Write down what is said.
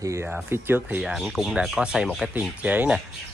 Thì phía trước thì ảnh cũng đã có xây một cái tiền chế nè.